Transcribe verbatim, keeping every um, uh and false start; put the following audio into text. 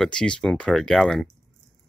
A teaspoon per gallon.